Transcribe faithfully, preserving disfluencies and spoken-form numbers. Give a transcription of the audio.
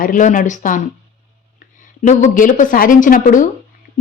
దారిలో నడుస్తాను. నువ్వు గెలుపు సాధించినప్పుడు.